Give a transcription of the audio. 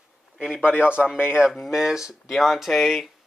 Anybody else I may have missed? Deontay.